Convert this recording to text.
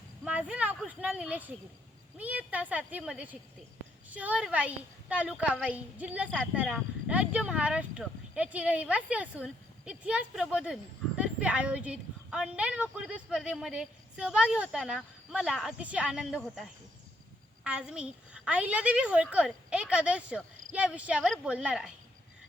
माझे नाव कृष्णा निलेश गिरे. मी इयत्ता सातवीमध्ये शिकते. शहर वाई, तालुका वाई, जिल्हा सातारा, राज्य महाराष्ट्र याची रहिवासी असून इतिहास प्रबोधिनी तर्फे आयोजित ऑनलाईन वक्तृत्व स्पर्धेमध्ये सहभागी होताना मला अतिशय आनंद होत आहे. आज मी अहिल्यादेवी होळकर एक आदर्श या विषयावर बोलणार आहे.